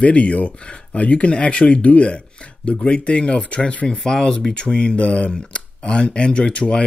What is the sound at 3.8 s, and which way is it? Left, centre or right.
Speech, centre.